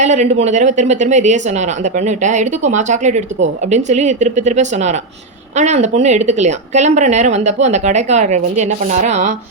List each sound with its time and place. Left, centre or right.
0.0 s speech: right